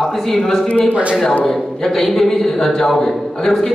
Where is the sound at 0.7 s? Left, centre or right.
Left.